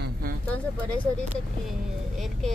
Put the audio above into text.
Entonces por eso ahorita que él que